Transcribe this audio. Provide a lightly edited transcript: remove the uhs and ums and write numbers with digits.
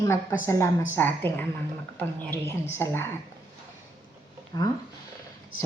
Magpasalamat sa ating Amang makapangyarihan sa lahat. Huh?